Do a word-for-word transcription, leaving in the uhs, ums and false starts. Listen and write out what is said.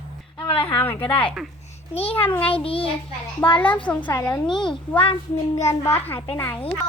ไม่เป็นไรหาใหม่ก็ได้ นี่ทำไงดี บอสเริ่มสงสัยแล้วนี่ว่าเงินเดือนบอสหายไปไหน